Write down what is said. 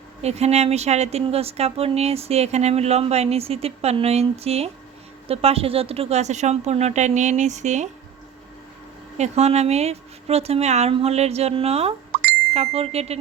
এখানে আমি 3.5 গজ কাপড় নিয়েছি। এখানে আমি লম্বায় নিয়েছি 53 ইঞ্চি। তো পাশে যতটুকু আছে সম্পূর্ণটাই নিয়ে নিছি। এখন আমি প্রথমে আর্মহোলের জন্য কাপড় কেটে।